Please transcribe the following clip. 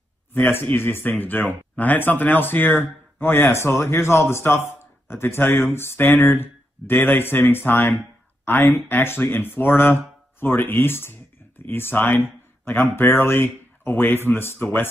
I think that's the easiest thing to do. Now I had something else here. Oh yeah, so here's all the stuff that they tell you. Standard daylight savings time. I'm actually in Florida, Florida East, the east side. Like I'm barely away from the west.